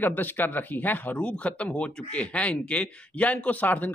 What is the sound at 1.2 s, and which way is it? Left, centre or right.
Speech, left.